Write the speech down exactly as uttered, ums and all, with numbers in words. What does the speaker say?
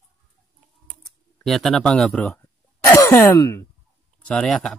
Kelihatan apa enggak bro? Sorry agak.